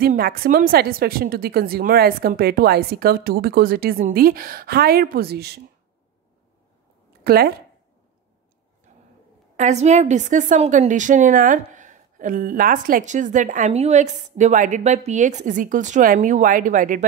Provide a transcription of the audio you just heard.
The maximum satisfaction to the consumer as compared to IC curve 2 because it is in the higher position. Clear? As we have discussed some condition in our last lectures that MUX divided by PX is equals to MUY divided by